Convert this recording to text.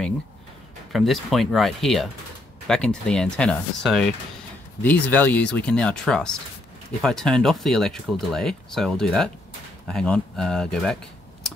From this point right here, back into the antenna. So these values we can now trust. If I turned off the electrical delay, so I'll do that. Hang on, go back.